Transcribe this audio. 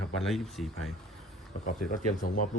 ครับวันละ24ไพประกอบเสร็จก็เตรียมส่งมอบ